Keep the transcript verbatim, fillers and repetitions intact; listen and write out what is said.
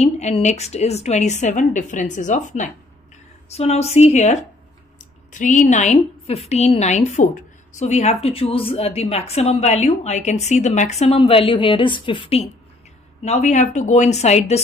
And next is twenty-seven, difference is of nine. So now see here, three, nine, fifteen, nine, four. So we have to choose uh, the maximum value. I can see the maximum value here is fifteen. Now we have to go inside this.